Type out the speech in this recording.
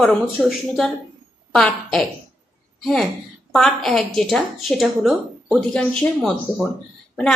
পরমত সহিষ্ণুতার part 1। হ্যাঁ, part 1 যেটা, সেটা হলো অধিকাংশের মত গ্রহণ। মানে।